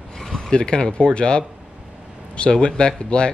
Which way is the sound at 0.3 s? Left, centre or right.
Left.